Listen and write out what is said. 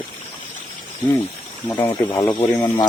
মোটামুটি ভালো পরিমাণ মাছ।